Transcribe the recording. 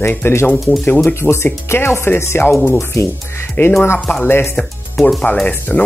Né? Então ele já é um conteúdo que você quer oferecer algo no fim. Ele não é uma palestra por palestra, não.